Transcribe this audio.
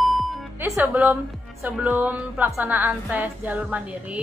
Jadi sebelum pelaksanaan tes jalur mandiri,